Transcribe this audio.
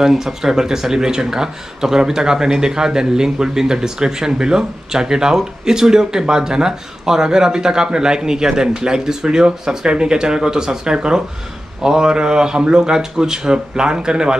Subscriber के celebration का। तो अगर अभी तक आपने नहीं देखा then link will be in the description below, check it out. इस वीडियो के बाद जाना। और अगर अभी तक आपने लाइक नहीं किया then like this video, subscribe नहीं किया चैनल को तो सब्सक्राइब करो। और हम लोग आज कुछ प्लान करने वाले।